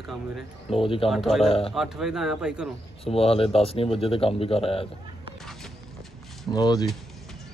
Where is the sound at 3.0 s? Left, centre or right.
Centre.